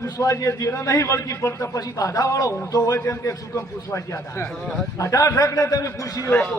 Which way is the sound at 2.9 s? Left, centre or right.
Left.